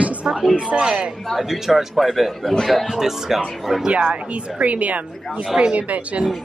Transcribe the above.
She's fucking sick. I do charge quite a bit, but I got a discount. Yeah, he's premium. He's premium bitch, and